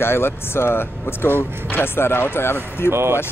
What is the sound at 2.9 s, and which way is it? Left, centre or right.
Speech, right.